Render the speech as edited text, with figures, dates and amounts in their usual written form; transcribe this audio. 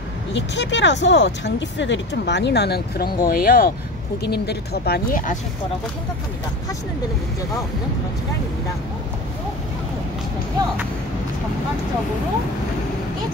이게 캡이라서 장기스들이 좀 많이 나는 그런 거예요. 고객님들이 더 많이 아실 거라고 생각합니다. 타시는 데는 문제가 없는 그런 차량입니다. 보시면요, 전반적으로.